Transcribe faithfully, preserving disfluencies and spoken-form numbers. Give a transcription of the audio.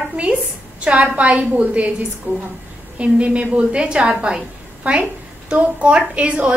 Means चारपाई बोलते हैं जिसको हम हिंदी में बोलते हैं चारपाई। फाइन। तो कॉट is.